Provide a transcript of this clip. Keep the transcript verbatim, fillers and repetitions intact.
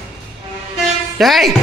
டேய்.